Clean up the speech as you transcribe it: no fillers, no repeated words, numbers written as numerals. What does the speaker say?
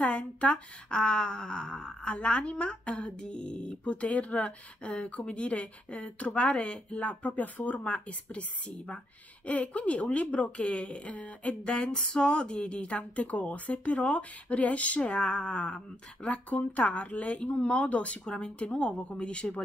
Consenta all'anima di poter, come dire, trovare la propria forma espressiva. E quindi è un libro che è denso di tante cose, però riesce a raccontarle in un modo sicuramente nuovo, come dicevo.